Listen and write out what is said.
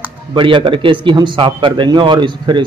बढ़िया करके इसकी हम साफ़ कर देंगे और फिर।